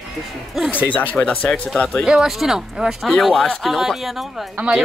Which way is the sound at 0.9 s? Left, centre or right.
Left.